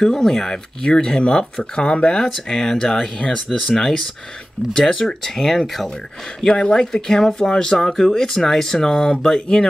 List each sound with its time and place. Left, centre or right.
0.0 s speech: centre
0.8 s speech: left
3.4 s speech: centre
4.7 s speech: centre
6.4 s speech: left